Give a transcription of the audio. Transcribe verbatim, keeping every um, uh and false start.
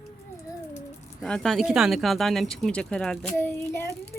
Zaten iki tane kaldı. Annem çıkmayacak herhalde. Söylenme.